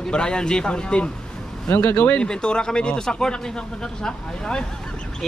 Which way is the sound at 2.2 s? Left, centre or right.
Left.